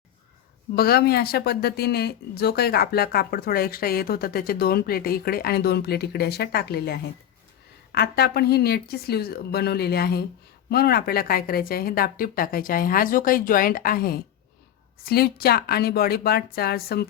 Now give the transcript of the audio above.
बघा, मी अशा पद्धतीने जो काही आपला कापड थोडा एक्स्ट्रा येत होता त्याचे दोन प्लेट इकडे आणि दोन प्लेट इकडे अशा टाकलेल्या आहेत. आता आपण ही नेटची स्लीव्ज बनवलेली आहे, म्हणून आपल्याला काय करायचे आहे, दापटीप टाकायचे आहे. हा जो काही जॉईंट आहे स्लीवच्या आणि बॉडी पार्टचा.